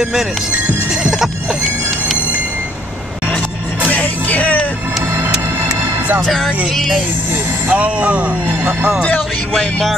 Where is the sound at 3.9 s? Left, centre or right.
Left.